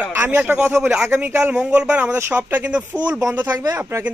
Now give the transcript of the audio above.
আমি একটা কথা বলি, আগামীকাল মঙ্গলবার আমাদের শপটা কিন্তু ফুল বন্ধ থাকবে, আপনারা কিন্তু।